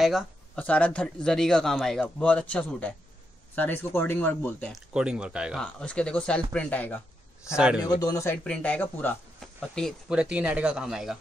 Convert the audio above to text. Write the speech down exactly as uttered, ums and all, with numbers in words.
आएगा और सारा जरी का काम आएगा। बहुत अच्छा सूट है सारा, इसको कोडिंग वर्क बोलते हैं। कोडिंग वर्क आएगा। हाँ, उसके देखो सेल्फ प्रिंट आएगा, खराब नहीं होगा, दोनों साइड प्रिंट आएगा पूरा और ती, पूरे तीन हेड का काम आएगा।